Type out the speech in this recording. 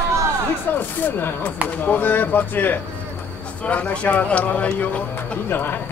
鈴木さん好きなんじゃないの？行こうぜパチ。やらなきゃ当たらないよ。いいんじゃない？